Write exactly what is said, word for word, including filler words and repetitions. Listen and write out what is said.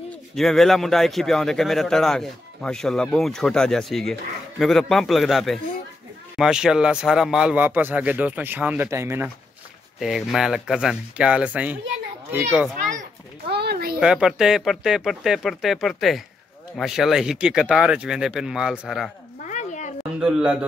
जिवें वेला मुंडा आखी पिया होंदे कि मेरा तड़ा। माशाअल्लाह बहुत छोटा जिहा सीगे, मेरे को तो पंप लगदा पे। माशाअल्लाह सारा माल वापस आ गया दोस्तों। शाम दा टाइम है ना, ते मैं कज़न क्या हाल है सही ठीक हो? परते परते परते परते परते माशाअल्लाह हिक्की कतार च वेंदे पिन माल सारा। अल्हम्दुलिल्लाह।